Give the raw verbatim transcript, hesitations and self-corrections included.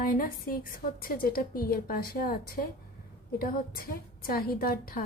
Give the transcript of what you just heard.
Minus six হচ্ছে যেটা P এর পাশে আছে, এটা হচ্ছে চাহিদার ঢাল।